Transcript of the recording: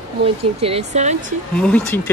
Muito interessante. Muito